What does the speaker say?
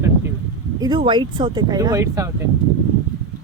ಕಟ್ತೀವಿ. ಇದು ವೈಟ್ ಸೌತೆಕಾಯಿ. ಇದು ವೈಟ್ ಸೌತೆ.